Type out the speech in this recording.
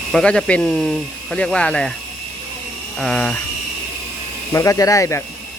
มันก็จะเป็นเขาเรียกว่าอะไรอ่ะ มันก็จะได้แบบ